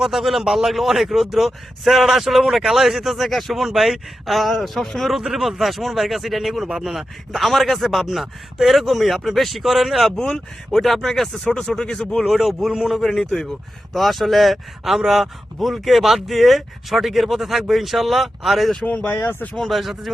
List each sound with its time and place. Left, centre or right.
0.0 s speech: centre
12.2 s speech: centre
19.1 s speech: left
19.5 s speech: centre